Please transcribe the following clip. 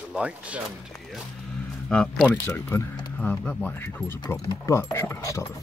The lights down into here. Bonnet's open. That might actually cause a problem, but should be able to start the